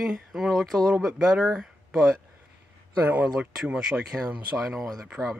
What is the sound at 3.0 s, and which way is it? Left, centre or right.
Speech, right.